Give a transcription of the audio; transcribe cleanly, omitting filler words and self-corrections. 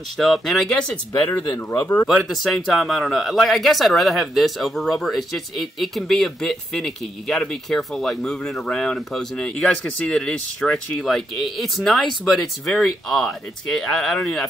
Up, and I guess it's better than rubber, but at the same time, I don't know. Like, I guess I'd rather have this over rubber. It's just, it can be a bit finicky. You got to be careful, like, moving it around and posing it. You guys can see that it is stretchy. Like, it's nice, but it's very odd. I don't even, I